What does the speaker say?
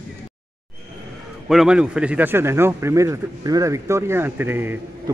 Bueno, Manu, felicitaciones, ¿no? Primera victoria ante tu